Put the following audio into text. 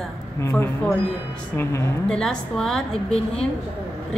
for 4 years. The last one, I've been in.